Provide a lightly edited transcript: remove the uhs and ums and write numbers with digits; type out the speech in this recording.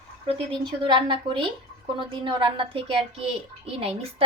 প্রতিদিন শুধু রান্না করি, কোনো দিনও রান্না থেকে আর কি নাই, নিস্তার।